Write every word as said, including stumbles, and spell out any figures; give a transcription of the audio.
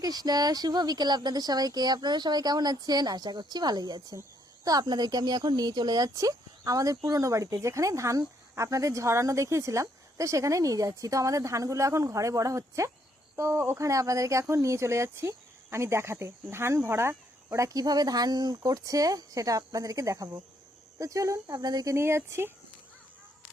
কৃষ্ণা, শুভ বিকেল আপনাদের সবাইকে। আপনারা সবাই কেমন আছেন? আশা করছি ভালোই আছেন। তো আপনাদেরকে আমি এখন নিয়ে চলে যাচ্ছি আমাদের পুরনো বাড়িতে, যেখানে ধান আপনাদের ঝরানো দেখিয়েছিলাম, তো সেখানে নিয়ে যাচ্ছি। তো আমাদের ধানগুলো এখন ঘরে বড় হচ্ছে, তো ওখানে আপনাদেরকে এখন নিয়ে চলে যাচ্ছি আমি দেখাতে, ধান ভরা ওরা কিভাবে ধান করছে সেটা আপনাদেরকে দেখাবো। তো চলুন আপনাদেরকে নিয়ে যাচ্ছি।